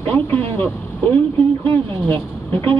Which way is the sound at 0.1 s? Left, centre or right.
Left.